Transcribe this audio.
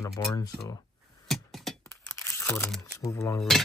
Of boring, so just go ahead and just move along real.